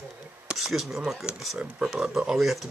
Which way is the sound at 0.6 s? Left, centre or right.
Centre.